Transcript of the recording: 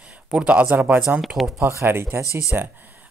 Burada Azərbaycanın torpaq xəritəsi isə.